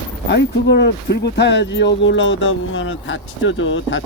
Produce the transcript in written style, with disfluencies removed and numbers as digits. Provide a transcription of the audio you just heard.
아니, 그거를 들고 타야지. 여기 올라오다 보면은 다 찢어져. 다.